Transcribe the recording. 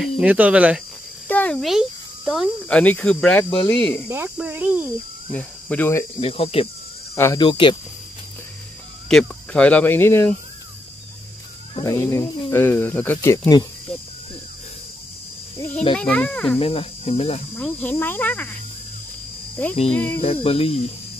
นี่ต้นเป็นอะไร ต้นรีต้น อันนี้คือแบล็คเบอร์รี่ แบล็คเบอร์รี่ เนี่ยมาดูให้เดี๋ยวเขาเก็บ อ่ะดูเก็บ เก็บถอยเรามาอีกนิดนึงถอยอีกนิดนึง เออ แล้วก็เก็บนี่ เก็บเห็นไหมล่ะ เห็นไหมล่ะ เห็นไหมล่ะ ไม่เห็นไหมล่ะ นี่แบล็คเบอร์รี่